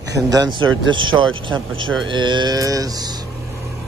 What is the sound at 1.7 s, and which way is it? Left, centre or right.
Speech, right.